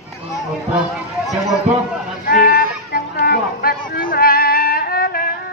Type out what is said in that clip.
បងប្រុសចឹងបងប្រុសបានគេ